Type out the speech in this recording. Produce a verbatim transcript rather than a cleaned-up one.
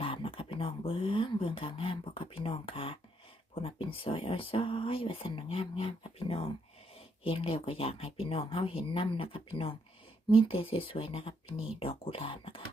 หลาบนะคะพี่น้องเบิ้งเบิ้งค่ะงามบ่ค่ะพี่น้องค่ะ พุ่นน่ะเป็นซอยอ้อยซอยว่าซั่นน่ะงามงามค่ะพี่น้อง เห็นแล้วก็อยากให้พี่น้องเฮาเห็นนำนะคะพี่น้อง มีแต่สวยๆนะคะพี่นี่ดอกกุหลาบนะคะ